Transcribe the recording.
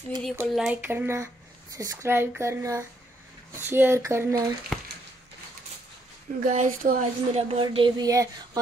Video को like करना, subscribe करना, शेयर करना। गाइस तो आज मेरा बर्थडे भी है।